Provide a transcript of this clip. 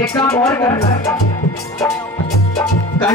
एक काम और करना।